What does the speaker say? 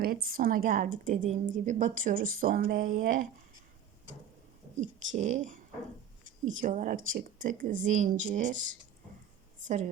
Evet, sona geldik dediğim gibi batıyoruz son V'ye. 2 2 olarak çıktık. Zincir sarıyoruz.